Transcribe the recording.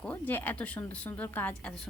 যে এত সুন্দর সুন্দর কাজ, এত।